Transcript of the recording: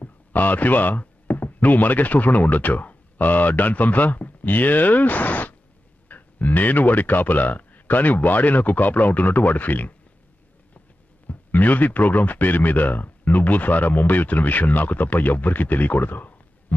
ఆ శివ, నువ్వు మన గెస్ట్ హౌస్లోనే ఉండొచ్చు. Dance Sansa? ఎస్. నేను వాడి కాపలా, కానీ వాడే నాకు కాపలా ఉంటున్నట్టు వాడి feeling. Music programmes పేరు మీద నువ్వు సారా ముంబై వచ్చిన విషయం నాకు తప్ప ఎవ్వరికీ తెలియకూడదు.